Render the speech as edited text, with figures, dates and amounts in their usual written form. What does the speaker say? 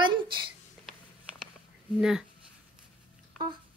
N.